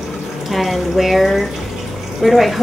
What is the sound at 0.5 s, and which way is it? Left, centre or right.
A woman's voice, centre.